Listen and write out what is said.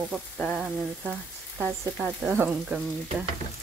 무겁다 하면서 다시 받아온 겁니다.